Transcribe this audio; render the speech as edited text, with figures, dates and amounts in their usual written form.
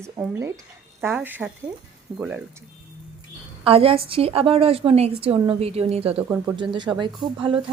Omelette, তার সাথে গোলা রুটি। আজ আসছি, আবার আসবো নেক্সট ডে অন্য ভিডিও নিয়ে। ততক্ষণ পর্যন্ত সবাই খুব ভালো।